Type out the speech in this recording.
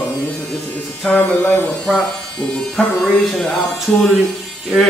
It's a time in life with preparation and opportunity.